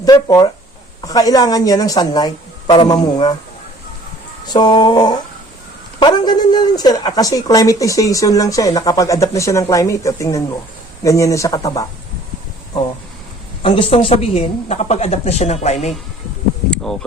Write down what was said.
Therefore, kailangan niya ng sunlight para mamunga. So, parang ganun na rin siya. Kasi climatization lang siya eh. Nakapag-adapt na siya ng climate. O, tingnan mo. Ganyan na siya kataba. O. Ang gustong sabihin, nakapag-adapt na siya ng climate. Okay.